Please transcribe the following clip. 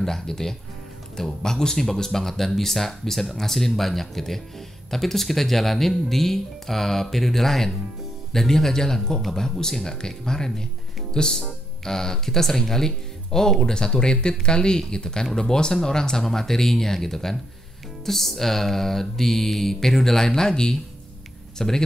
Rendah gitu ya. Tuh, bagus nih, bagus banget dan bisa bisa ngasilin banyak gitu ya. Tapi terus kita jalanin di periode lain dan dia nggak jalan, kok nggak bagus ya, nggak kayak kemarin ya. Terus kita sering kali, oh udah saturated kali gitu kan, udah bosen orang sama materinya gitu kan. Terus di periode lain lagi sebenarnya.